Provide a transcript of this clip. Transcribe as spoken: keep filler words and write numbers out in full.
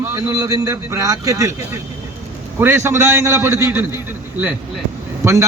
എന്നുള്ളതിന്റെ ബ്രാക്കറ്റിൽ കുറെ സമുദായങ്ങളെ പെടുത്തിയിട്ടുണ്ട്, അല്ലേ? പണ്ട്.